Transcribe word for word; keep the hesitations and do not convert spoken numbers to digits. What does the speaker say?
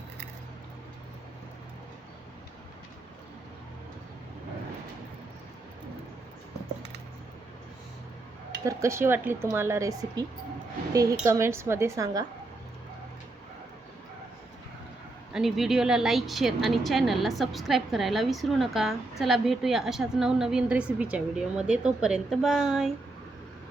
तर कशी वाटली तुम्हाला रेसिपी तेही कमेंट्समध्ये सांगा आणि व्हिडिओला लाईक, शेअर आणि चॅनलला सबस्क्राईब करायला विसरू नका. चला भेटूया अशाच नवनवीन रेसिपीच्या व्हिडिओमध्ये, तोपर्यंत बाय.